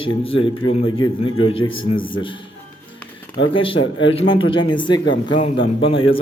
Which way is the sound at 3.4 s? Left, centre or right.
Left.